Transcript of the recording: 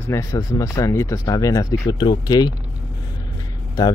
Nessas maçanetas, tá vendo? Essa daqui eu troquei. Tá